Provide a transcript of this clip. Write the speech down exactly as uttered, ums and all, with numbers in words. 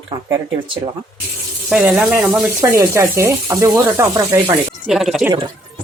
பெரட்டி வச்சிடலாம். இப்போ இது எல்லாமே நம்ம மிக்ஸ் பண்ணி வச்சாச்சு. அப்படியே ஊறட்டும், அப்புறம் ஃப்ரை பண்ணிக்கலாம்.